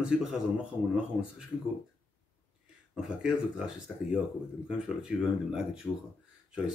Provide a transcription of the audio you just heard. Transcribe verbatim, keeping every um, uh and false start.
עס איבערחזר'ן נאכאמאל און נאכאמאל איז נישט קיין כבוד. נאר פארקערט, זאגט רש"י, איז טאקע יא א כבוד, במקום שבעלי תשובה עומדים להגיד שבחו.